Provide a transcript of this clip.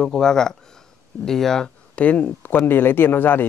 Cô bác ạ. Đi thế Quân đi lấy tiền nó ra để.